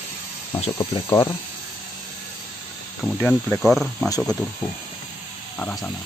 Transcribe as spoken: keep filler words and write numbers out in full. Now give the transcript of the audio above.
Masuk ke black core, kemudian black core masuk ke turbo arah sana.